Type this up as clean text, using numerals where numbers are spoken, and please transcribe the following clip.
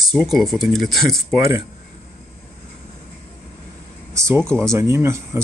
Соколов, вот они летают в паре. Сокол, а за ними.